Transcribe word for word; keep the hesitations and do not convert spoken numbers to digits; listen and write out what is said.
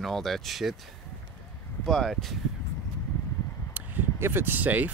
And all that shit. But if it's safe,